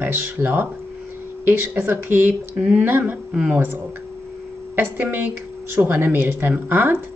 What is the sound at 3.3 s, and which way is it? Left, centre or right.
Speech, centre.